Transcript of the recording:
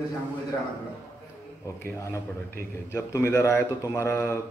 हमको इधर आना पड़ा। ओके, आना पड़ा, ठीक है। जब तुम इधर आए तो तुम्हारा